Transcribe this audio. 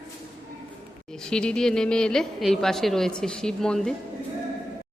সিঁড়ি দিয়ে নেমে এলে এই পাশে রয়েছে শিব মন্দির।